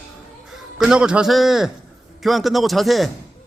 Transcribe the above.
끝나고 자세. 교환 끝나고 자세.